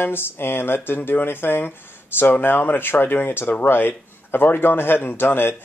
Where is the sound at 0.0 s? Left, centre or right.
Left.